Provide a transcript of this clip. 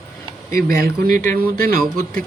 এই ব্যালকনিটার মধ্যে না ওপর থেকে।